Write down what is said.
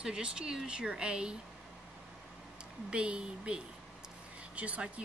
So just use your A, B, B, just like you